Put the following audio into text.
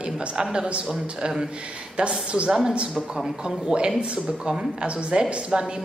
Eben was anderes und das zusammenzubekommen, kongruent zu bekommen, also Selbstwahrnehmung.